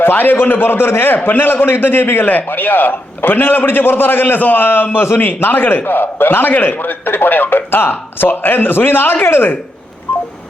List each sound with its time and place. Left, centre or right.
0.0 s a man's voice: left